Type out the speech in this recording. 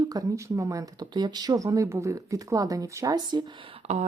Кармічні моменти. Тобто, якщо вони були відкладені в часі,